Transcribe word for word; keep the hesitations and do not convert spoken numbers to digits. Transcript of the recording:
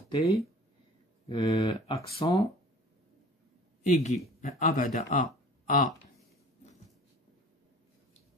T accent aigu، A بعد A A.